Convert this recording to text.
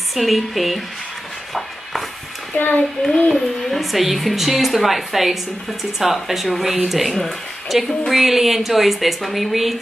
Sleepy. Daddy. So you can choose the right face and put it up as you're reading. Jacob really enjoys this. When we read